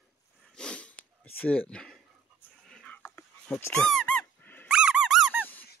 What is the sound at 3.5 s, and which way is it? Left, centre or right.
Speech, centre.